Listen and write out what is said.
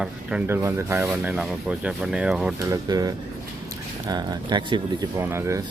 ரெண்டில் வந்து ஹயர் பண்ண இல்லாமல் போச்சு. அப்போ நேராக ஹோட்டலுக்கு டாக்ஸி பிடிச்சி போனது.